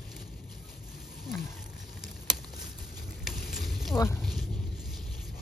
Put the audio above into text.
โอ้ย